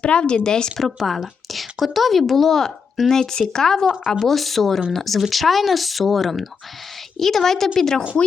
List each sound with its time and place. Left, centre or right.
0.0 s speech: left
0.8 s a woman's voice: centre